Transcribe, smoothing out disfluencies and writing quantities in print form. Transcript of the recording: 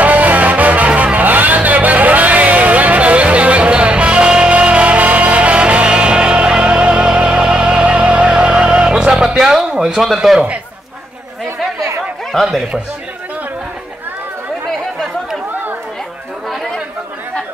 Ándale, pues, por ahí. Vuelta, vuelta y vuelta. ¿Un zapateado o el son del toro? Ándale, pues.